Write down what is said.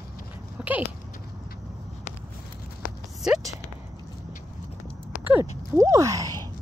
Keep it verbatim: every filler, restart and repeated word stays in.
Okay. Sit. Good boy.